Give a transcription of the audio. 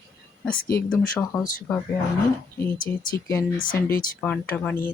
আজকে একদম সহজভাবে আমি এই যে চিকেন স্যান্ডউইচ বানটা বানিয়ে।